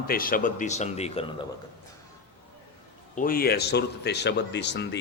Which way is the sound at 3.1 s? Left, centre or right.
Centre.